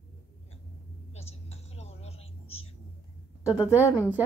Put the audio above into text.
No, espérate, creo que lo volví a reiniciar. Traté de reiniciar.